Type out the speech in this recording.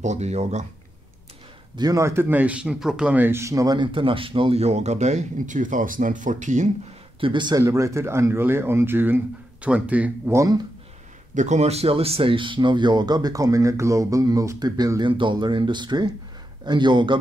Body yoga. The United Nations proclamation of an International Yoga Day in 2014 to be celebrated annually on June 21. The commercialization of yoga becoming a global multi-billion dollar industry, and yoga.